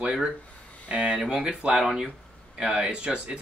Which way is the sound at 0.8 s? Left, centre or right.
Right.